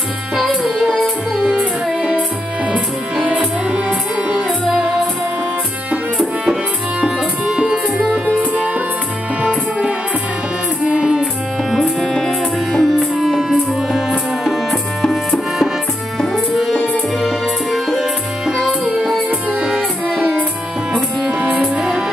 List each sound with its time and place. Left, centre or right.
0.4 s music: centre
7.0 s music: centre
8.4 s music: right
11.7 s music: centre
19.6 s music: right
21.7 s music: centre